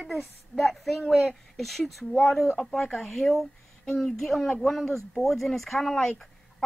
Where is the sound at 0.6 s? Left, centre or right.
Centre.